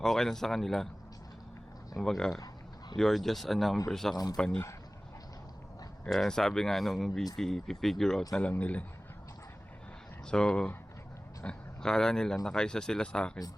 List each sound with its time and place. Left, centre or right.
0.0 s speech: centre
2.0 s speech: centre
6.1 s speech: centre
8.4 s speech: centre
10.2 s speech: centre